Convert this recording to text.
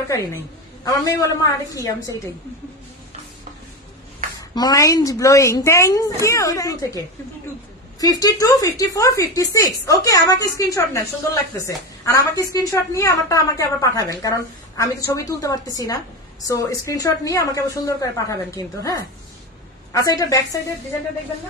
দরকারই নাই। আমার মেয়ে বলে, মা আরে কি, আমি সেইটাই। Mind blowing, thank you. থেকে 52, 54, 56। ওকে, আমাকে স্ক্রিনশট নেন, সুন্দর লাগতেছে। আর আমাকে স্ক্রিনশট নিয়ে আমারটা আমাকে আবার পাঠাবেন, কারণ আমি তো ছবি তুলতে পারতেছি না। সো স্ক্রিনশট নিয়ে আমাকে আবার সুন্দর করে পাঠাবেন কিন্তু, হ্যাঁ। আচ্ছা, এটা ব্যাক সাইডের ডিজাইনটা দেখবেন না?